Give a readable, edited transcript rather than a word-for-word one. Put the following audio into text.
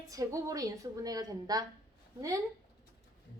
제곱으로 인수분해가 된다는.